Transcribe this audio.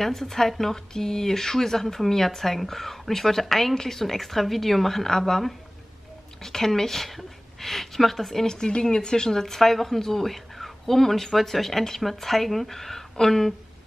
Ganze Zeit noch die Schulsachen von Mia zeigen. Und ich wollte eigentlich so ein extra Video machen, aber ich kenne mich. Ich mache das eh nicht. Die liegen jetzt hier schon seit 2 Wochen so rum und ich wollte sie euch endlich mal zeigen. Und